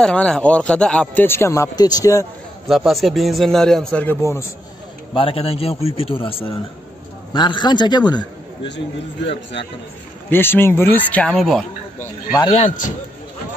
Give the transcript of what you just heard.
Mana orqada aptechka, maptechka, zapaska benzinlari ham sizlarga bonus. Barakadan keyin quyib ketaverasizlar ana. Narxi qancha aka buni? 5100 deyapmiz yaqin. 5100 kami bor. Variantchi?